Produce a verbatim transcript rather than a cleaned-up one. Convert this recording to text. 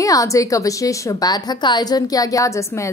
आज एक विशेष बैठक का आयोजन किया गया, जिसमें।